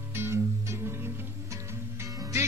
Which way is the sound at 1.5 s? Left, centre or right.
Right.